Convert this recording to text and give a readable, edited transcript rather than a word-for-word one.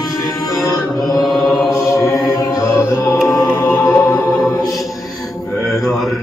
שיר חדש.